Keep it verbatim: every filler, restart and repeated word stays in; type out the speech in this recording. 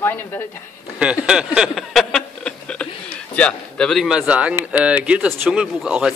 Meine Welt. Tja, da würde ich mal sagen, äh, gilt das Dschungelbuch auch als